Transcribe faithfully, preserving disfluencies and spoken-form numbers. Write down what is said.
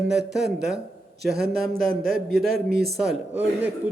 Cennetten de cehennemden de birer misal, örnek bu.